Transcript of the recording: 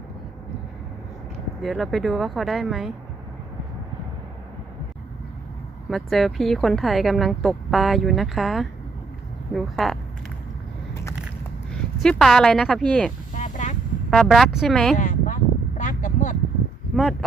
เดี๋ยวเราไปดูว่าเขาได้ไหม มาเจอพี่คนไทยกำลังตกปลาอยู่นะคะ ดูค่ะ ชื่อปลาอะไรนะคะพี่ ปลาบรัก ปลาบรักใช่ไหม จ้ะปลาบรักกับเมือด เมิด.